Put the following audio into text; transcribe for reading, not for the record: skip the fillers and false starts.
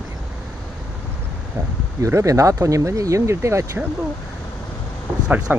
유럽의 나토니 뭐니 연결대가 전부 살상.